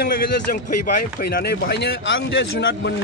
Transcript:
लोगोसे जों फैबाय, फैनानै बाहायनो आं जे जुनाद।